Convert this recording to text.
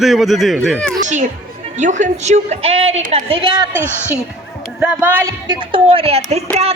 Диво, диво, диво. Щит. Юхимчук Еріка, дев'ятий щит. Завалік Вікторія, 10.